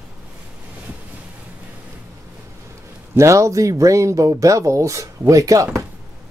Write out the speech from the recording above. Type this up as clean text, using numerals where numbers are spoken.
Now the rainbow bevels wake up.